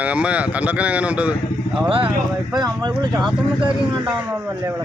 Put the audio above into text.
അമ്മ കണ്ടക്കൻ എങ്ങനെ ഉണ്ടത്? അവളെ ഇപ്പൊ നമ്മളിവിടെ ചാത്തമ്മക്കാരിയും കണ്ടാന്നല്ലേ.